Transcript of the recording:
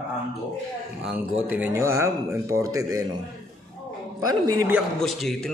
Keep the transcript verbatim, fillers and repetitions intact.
Mango. Mango, tinan nyo ha. Imported eh, no. Paano binibiyak, Boss J?